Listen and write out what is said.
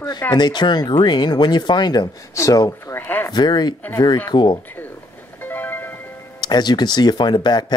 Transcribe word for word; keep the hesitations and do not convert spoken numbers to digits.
And they turn green when you find them. So very, very cool. As you can see, you find a backpack.